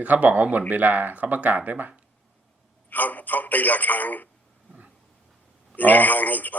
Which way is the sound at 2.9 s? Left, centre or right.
Left.